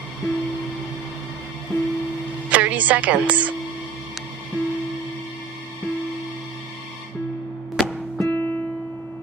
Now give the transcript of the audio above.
30 seconds.